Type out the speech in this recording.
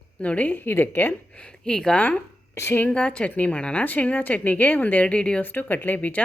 ನೋಡಿ, ಇದಕ್ಕೆ ಈಗ ಶೇಂಗಾ ಚಟ್ನಿ ಮಾಡೋಣ. ಶೇಂಗಾ ಚಟ್ನಿಗೆ ಒಂದೆರಡು ಹಿಡಿಯೋಷ್ಟು ಕಡಲೆ ಬೀಜ.